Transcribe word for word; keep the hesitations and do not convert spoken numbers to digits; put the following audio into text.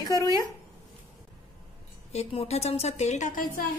करूया. एक मोठा चमचा तेल टाकायचं आहे.